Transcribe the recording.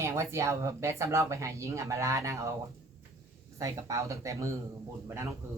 งว่าจะเอาแบตสำรองไปให้หญิงอำมาลานางเอา ใส่กระเป๋าตั้งแต่มือบุญบรรณน้องพื